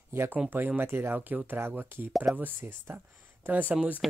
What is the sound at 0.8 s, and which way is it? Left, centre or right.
Speech, right.